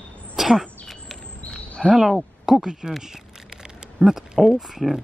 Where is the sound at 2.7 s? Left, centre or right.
Right.